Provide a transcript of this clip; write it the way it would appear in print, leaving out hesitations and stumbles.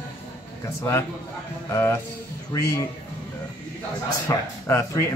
That's that. Three.